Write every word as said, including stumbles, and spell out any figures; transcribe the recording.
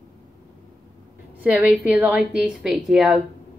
So if you like this video,